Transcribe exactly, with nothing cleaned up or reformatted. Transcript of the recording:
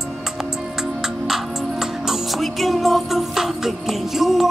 I'm tweaking off the fifth again. You.